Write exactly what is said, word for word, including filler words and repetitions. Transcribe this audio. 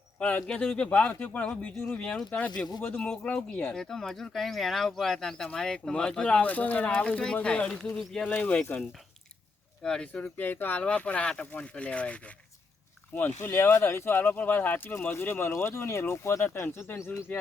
પણ અગિયારસો રૂપિયા ભાવ થયો, પણ હવે બીજું રૂ વેણું તારે ભેગું બધું મોકલાવું કે યાર. એ તો મજૂર કઈ વેણાવું પડે તાન તમારે એક તો મફતનું મજૂર આવતો નહીં, બધું કરવાનું તો આવે છે મજૂર અઢીસો રૂપિયા લઈ હોય કન. તો અઢીસો રૂપિયા એ તો હાલવા પડે, હાટ પાંચસો લેવાય તો. પાંચસો લેવા તો અઢીસો હાલવા, પણ વાત સાચી, પણ મજૂરે મળવો જોઈએ ને. લોકો હતા ત્રણસો ત્રણસો રૂપિયા.